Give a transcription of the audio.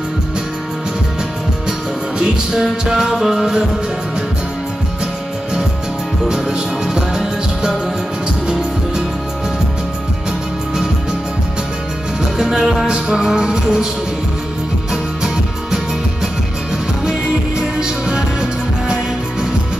From a decent job a little. But rubbish on planet struggling to be free. Look in their eyes for rules for me. We is alive tonight.